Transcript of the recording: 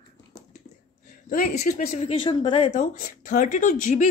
तो इसकी स्पेसिफिकेशन बता देता हूँ। 32 GB।